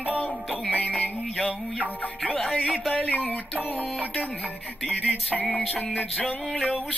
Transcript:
光都没你耀眼，热爱105度的你，滴滴青春的蒸馏。